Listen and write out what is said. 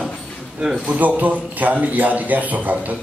Evet. Bu doktor Kamil Yadigar Sokak'ta.